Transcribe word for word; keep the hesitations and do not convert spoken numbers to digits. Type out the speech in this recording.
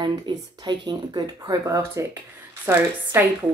And is taking a good probiotic. So staple.